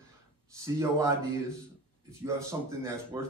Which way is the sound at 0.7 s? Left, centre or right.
Centre.